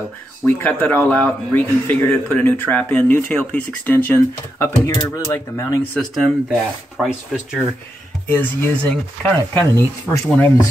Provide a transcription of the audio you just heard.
We cut that all out, reconfigured it, put a new trap in, new tailpiece extension. Up in here, I really like the mounting system that Price Pfister is using. Kind of neat. First one I've